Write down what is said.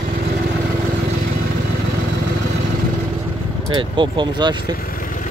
Evet, pompamızı açtık.